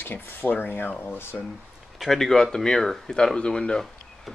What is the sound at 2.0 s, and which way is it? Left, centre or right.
Speech, centre.